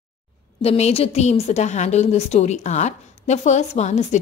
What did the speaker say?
The major themes that are handled in the story are, the first one is the